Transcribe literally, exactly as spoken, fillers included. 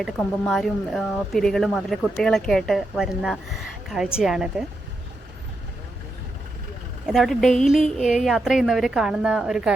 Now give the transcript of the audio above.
കൊമ്പന്മാരും പിടികളും അവരുടെ കുട്ടികളൊക്കെ ആയിട്ട് വരുന്ന കാഴ്ചയാണിത്. ഇതവിടെ ഡെയിലി യാത്ര ചെയ്യുന്നവർ കാണുന്ന ഒരു.